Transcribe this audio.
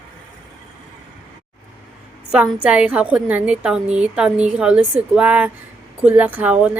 ฟังใจเขาคนนั้นในตอนนี้ ตอนนี้เขารู้สึกว่าคุณและเขา